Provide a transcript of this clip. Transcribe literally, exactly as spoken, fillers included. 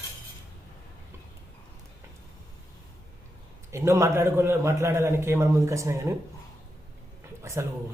ఎన్నో మాట్లాడుకో మాట్లాడాలని కెమెరా ముందుకు వచ్చినా కానీ అసలు.